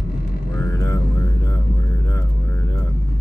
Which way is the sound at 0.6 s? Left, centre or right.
Centre.